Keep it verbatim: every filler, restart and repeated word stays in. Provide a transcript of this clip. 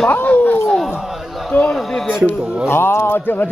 哇哦！青岛啊，这个。